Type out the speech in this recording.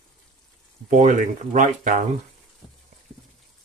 Boiling right down.